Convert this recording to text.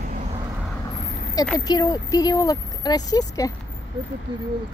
Это переулок Российская? Это переулок.